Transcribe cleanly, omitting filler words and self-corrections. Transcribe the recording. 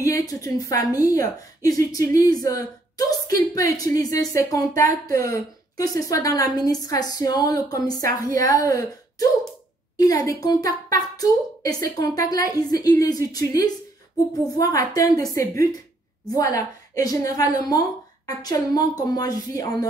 Toute une famille. Ils utilisent tout ce qu'il peut utiliser, ses contacts, que ce soit dans l'administration, le commissariat, tout. Il a des contacts partout et ces contacts-là, il les utilise pour pouvoir atteindre ses buts. Voilà. Et généralement, actuellement, comme moi je vis en